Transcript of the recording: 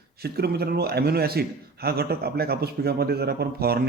शेतकरी मित्रांनो, amino acid हा घटक आपल्या कापूस पिकामध्ये जर आपण फवारणी